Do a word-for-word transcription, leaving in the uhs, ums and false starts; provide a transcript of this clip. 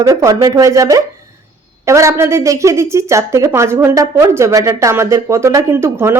Format হয়ে যাবে। এবার আপনাদের দেখিয়ে দিচ্ছি চার থেকে পাঁচ ঘন্টা পর যে ব্যাটারটা আমাদের কতটা কিন্তু ঘন।